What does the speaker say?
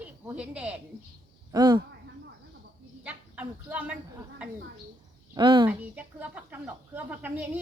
บ่เห็นแดด เออ จักอันเครือมันอัน เออ อันนี้จักเครือผักตำดอกเครือผักตำนี้นี